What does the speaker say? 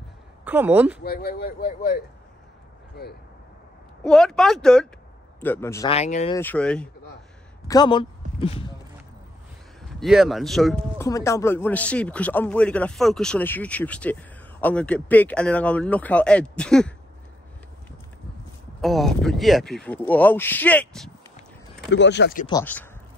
Come on. Wait, wait, wait, wait, wait. Wait. What bastard? Look, man, just hanging in a tree. Look at that. Come on. Yeah, man, so comment down below if you want to see, because I'm really going to focus on this YouTube stick. I'm going to get big and then I'm going to knock out Ed. Oh, but yeah, people. Oh, shit! Look what I just had to get past.